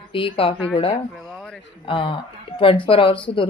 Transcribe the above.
Tea, coffee కూడా 24 hours.